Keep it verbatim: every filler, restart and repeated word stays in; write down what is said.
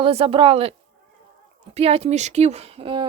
Забрали п'ять мішків.